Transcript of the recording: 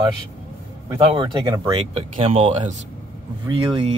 Gosh, we thought we were taking a break, but Campbell has really